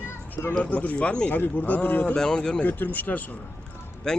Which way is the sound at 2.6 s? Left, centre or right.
Left.